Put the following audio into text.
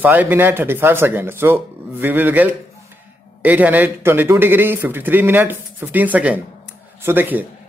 5 minute 35 second. So we will get 822 degree 53 minute 15 second. So देखिए।